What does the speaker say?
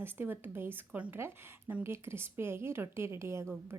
ಜಾಸ್ತಿ ಹೊತ್ತು ಬೇಯಿಸ್ಕೊಂಡ್ರೆ ನಮಗೆ ಕ್ರಿಸ್ಪಿಯಾಗಿ ರೊಟ್ಟಿ ರೆಡಿಯಾಗಿ ಹೋಗ್ಬಿಡುತ್ತೆ.